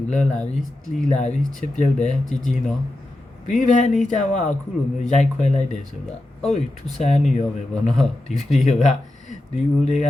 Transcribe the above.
လွတ်လာပြီလီလာပြီချစ်ပြုတ်တယ်ကြီးကြီးနော်ပြီးဖန်နီးကြမှာအခုလိုမျိုးရိုက်ခွဲလိုက်တယ်ဆိုတော့အိုးထူဆန်းနေရောပဲပေါ့နော်ဒီဗီဒီယိုကဒီဦးလေးက။